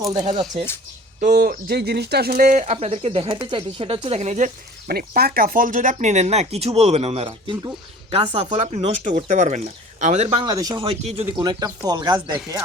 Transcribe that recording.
ফল দেখা যাচ্ছে। তো যেই জিনিসটা আসলে আপনাদেরকে দেখাতে চাইতে সেটা হচ্ছে, দেখেন এই যে মানে পাকা ফল যদি আপনি নেন না, কিছু বলবেন না ওনারা, কিন্তু কাঁচা ফল আপনি নষ্ট করতে পারবেন না। আমাদের বাংলাদেশে হয় কি, যদি কোনো একটা ফল গাছ দেখে।